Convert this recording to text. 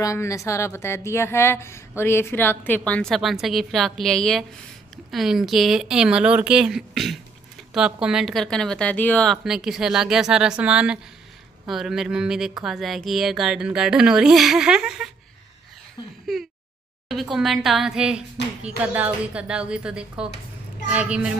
हमने सारा बता दिया है। और ये फिराक थे, 500-500 की फिराक ले आई है इनके हेमल और के। तो आप कमेंट करके ने बता दियो आपने किसे लग गया सारा सामान। और मेरी मम्मी देखो आ जाएगी, ये गार्डन गार्डन हो रही है। भी कमेंट आए थे कि कद आओगी कद आओगी, तो देखो है कि मेरी।